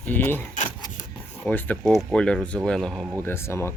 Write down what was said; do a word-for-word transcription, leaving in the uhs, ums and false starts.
І ось такого кольору зеленого буде сама.